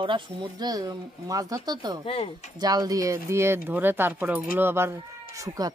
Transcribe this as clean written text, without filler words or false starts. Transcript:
ওরা সমুদ্রে মাছ ধরতো তো, জাল দিয়ে দিয়ে ধরে তারপরে ওগুলো আবার শুকাতো।